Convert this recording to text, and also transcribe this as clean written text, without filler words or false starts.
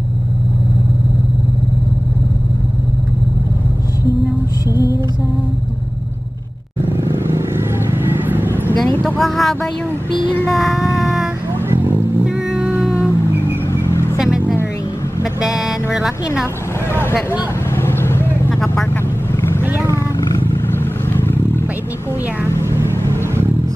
She knows she deserves. Ganito kahaba yung pila through cemetery. But then, we're lucky enough that we nakapark kami. Ayan. Bait ni Kuya.